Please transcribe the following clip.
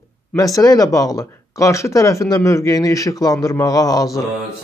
Məsələ ilə bağlı qarşı tərəfin də mövqeyini işıqlandırmağa hazırıq.